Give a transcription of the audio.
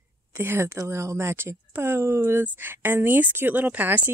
They have the little matching bows and these cute little